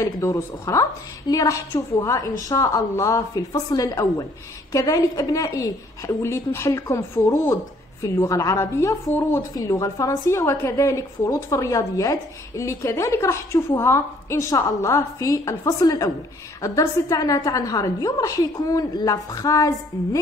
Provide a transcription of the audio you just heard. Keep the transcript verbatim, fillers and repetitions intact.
دروس أخرى اللي راح تشوفوها إن شاء الله في الفصل الأول. كذلك أبنائي وليت نحلكم فروض في اللغة العربية، فروض في اللغة الفرنسية، وكذلك فروض في الرياضيات اللي كذلك راح تشوفوها إن شاء الله في الفصل الأول. الدرس تاعنا تاع نهار اليوم راح يكون la phrase.